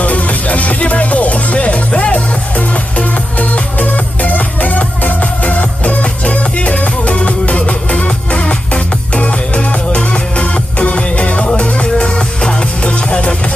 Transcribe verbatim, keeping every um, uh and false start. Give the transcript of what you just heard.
자, 쉬지 말고 셋, 넷. 달빛이 길을 불러 꿈의 어린 꿈의 어린 강도 찾아가.